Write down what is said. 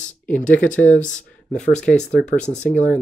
Indicatives. In the first case, third person singular. In